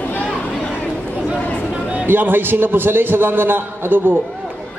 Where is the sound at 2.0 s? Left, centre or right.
Right.